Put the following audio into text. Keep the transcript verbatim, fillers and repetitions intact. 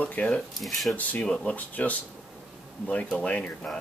Look at it, you should see what looks just like a lanyard knot.